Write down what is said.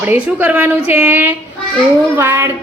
આપણે શું કરવાનું છે? હું.